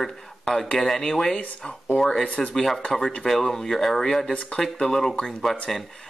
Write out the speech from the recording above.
Get Anyways, or it says we have coverage available in your area. Just click the little green button.